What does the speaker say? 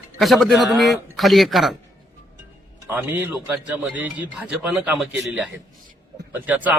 कशा पद्धतीनं तुम्ही खाली हे कराल? आम्ही लोकांच्या मध्ये जी भाजपानं कामं केलेली आहेत, पण त्याचा